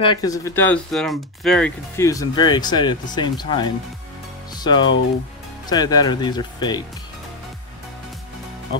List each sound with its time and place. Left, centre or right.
0.0 s speech: centre